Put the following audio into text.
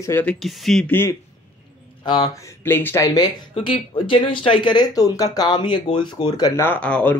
हो जाते किसी भी प्लेइंग स्टाइल में, क्योंकि जेन्युइन स्ट्राइकर है तो उनका काम ही है गोल स्कोर करना और।